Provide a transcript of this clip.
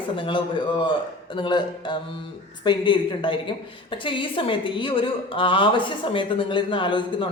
നിങ്ങൾ സ്പെൻഡ് ചെയ്തിട്ടുണ്ടായിരിക്കും. പക്ഷേ ഈ സമയത്ത്, ഈ ഒരു ആവശ്യ സമയത്ത് നിങ്ങളിരുന്ന് ആലോചിക്കുന്നുണ്ട്.